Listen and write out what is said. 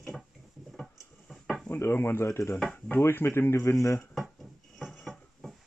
Und irgendwann seid ihr dann durch mit dem Gewinde.